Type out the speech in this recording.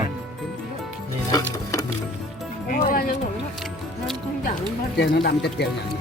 นี่นะ เพราะว่ายังหลง ทุกอย่าง แจ่วน้ำดำจะแจ่วหยัง